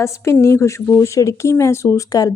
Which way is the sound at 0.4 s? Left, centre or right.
Left.